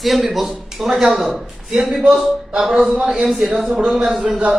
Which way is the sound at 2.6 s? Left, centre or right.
Centre.